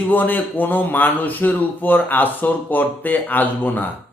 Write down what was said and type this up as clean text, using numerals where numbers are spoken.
জীবনে কোনো মানুষের উপর আসর করতে আসব না।